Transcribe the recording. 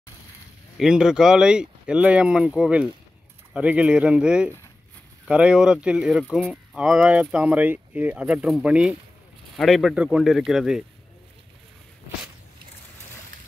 இன்று காலை எல்லையம்மன் கோவில் அருகில் இருந்து கரையோரத்தில் இருக்கும் ஆகாயத்தாமரை அகற்றும் பணி நடைபெற்று கொண்டிருக்கிறது.